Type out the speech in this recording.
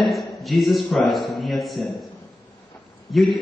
Jesus Christ, whom he had sent.